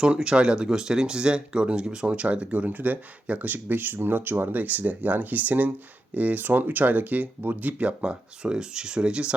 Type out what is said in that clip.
Son 3 aylarda göstereyim size. Gördüğünüz gibi son 3 ayda görüntü de yaklaşık 500 bin lot civarında ekside. Yani hissenin son 3 aydaki bu dip yapma süreci.